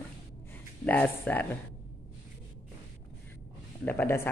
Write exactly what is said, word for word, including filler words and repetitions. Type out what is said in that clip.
Dasar. Udah pada.